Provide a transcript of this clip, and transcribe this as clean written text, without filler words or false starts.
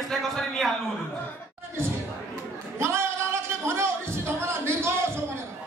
यसलाई कसरी निहाल्नुहुन्छ? मलाई अदालतले भन्यो ऋषि धमला निर्दोष हो भनेर।